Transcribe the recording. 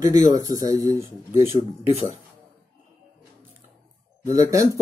Quantity of exercises, they should differ. Now the 10th